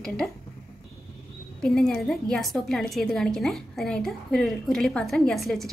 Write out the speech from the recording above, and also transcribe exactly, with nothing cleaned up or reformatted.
പിന്നെ ഞാനിത് ഗ്യാസ് സ്റ്റോപ്പിലാണ് ചെയ്ത് കാണിക്കുന്നത്. അതിനായിട്ട് ഒരു ഉരുളി പാത്രം ഗ്യാസിൽ വെച്ചിട്ടുണ്ട്.